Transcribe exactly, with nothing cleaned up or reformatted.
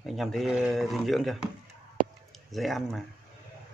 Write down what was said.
Anh em thấy dinh dưỡng chưa? Dễ ăn mà.